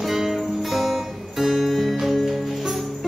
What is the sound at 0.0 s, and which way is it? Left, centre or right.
Music, centre.